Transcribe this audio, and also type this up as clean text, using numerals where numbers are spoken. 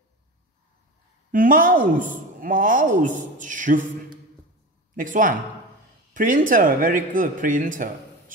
Mouse, mouse. Next one. Printer, very good, printer.